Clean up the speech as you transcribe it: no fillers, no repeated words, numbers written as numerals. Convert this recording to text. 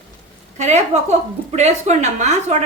కరివేపాకు ఒక గుప్పుడు వేసుకోండి అమ్మా. చూడండి.